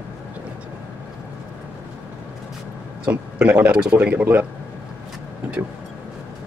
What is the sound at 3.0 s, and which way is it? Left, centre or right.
A man's voice, centre.